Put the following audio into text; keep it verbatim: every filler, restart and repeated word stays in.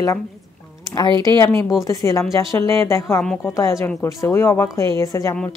আর এটাই আমি বলতেছিলাম যে আসলে দেখো আম্মু কত আয়োজন করছে, ওই অবাক হয়ে গেছে যে আম্মুর।